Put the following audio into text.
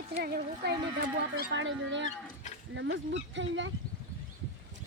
હુકાઈને ઢબુ આપણે પાણીનું રે અને મજબૂત થઈ જાય.